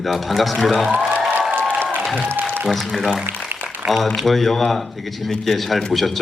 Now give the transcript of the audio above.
반갑습니다. 고맙습니다. 아, 저희 영화 되게 재밌게 잘 보셨죠?